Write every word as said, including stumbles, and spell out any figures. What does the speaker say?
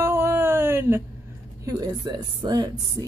One. Who is this? Let's see.